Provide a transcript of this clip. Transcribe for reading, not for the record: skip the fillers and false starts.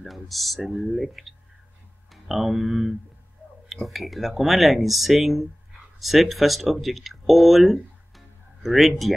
I will select, okay, the command line is saying select first object all radii.